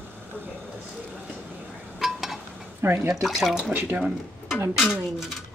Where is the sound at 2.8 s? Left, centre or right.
Right.